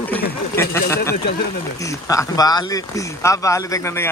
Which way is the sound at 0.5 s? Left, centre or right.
Centre.